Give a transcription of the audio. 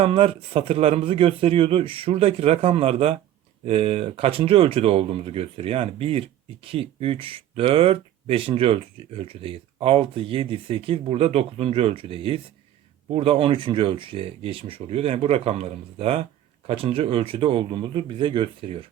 Rakamlar satırlarımızı gösteriyordu. Şuradaki rakamlarda kaçıncı ölçüde olduğumuzu gösteriyor. Yani 1, 2, 3, 4, 5. Ölçüdeyiz. 6, 7, 8 burada 9. ölçüdeyiz. Burada 13. ölçüye geçmiş oluyor. Yani bu rakamlarımız da kaçıncı ölçüde olduğumuzu bize gösteriyor.